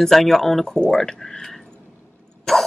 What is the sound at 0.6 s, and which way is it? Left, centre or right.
Speech, left.